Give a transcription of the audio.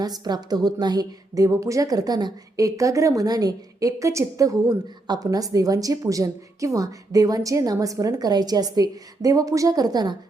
प्राप्त होत नाही. देवपूजा करताना एकाग्र मनाने एकचित्त होऊन आपणास देवांचे पूजन किंवा देवांचे नामस्मरण करायचे असते. देवपूजा करताना.